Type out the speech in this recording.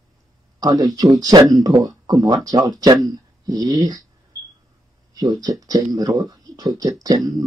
ឲ្យតែជួយចិនព្រោះកុំរត់ចោលចិនយីយកចិត្តចេញមករត់ជួយចិត្តចិន។